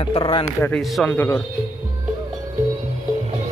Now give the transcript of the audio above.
Meteran dari sound dulur.